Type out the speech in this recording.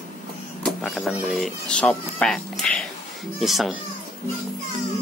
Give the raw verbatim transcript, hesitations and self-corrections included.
Paketan dari Shopee iseng.